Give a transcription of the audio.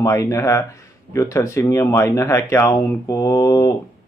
minor है, जो thalassaemia minor है, क्या उनको